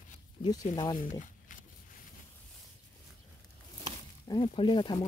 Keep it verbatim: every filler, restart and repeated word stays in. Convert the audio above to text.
뉴스에 나왔는데. 아, 벌레가 다 먹.